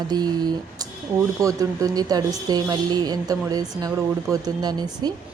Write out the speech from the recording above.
అది ఊడిపోతుంటుంది తడిస్తే, మళ్ళీ ఎంత ముడేసినా కూడా ఊడిపోతుంది అనేసి.